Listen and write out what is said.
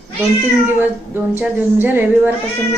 2-3 दिवस, 2-4 दिवस म्हणजे रविवारपासून मी.